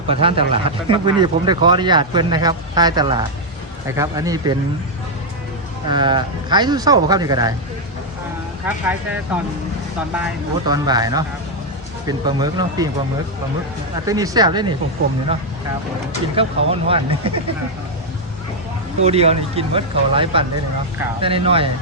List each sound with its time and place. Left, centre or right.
0.1 s speech: centre
5.9 s speech: centre
8.6 s speech: centre
10.7 s speech: centre
14.1 s speech: centre
16.3 s speech: centre
19.0 s speech: centre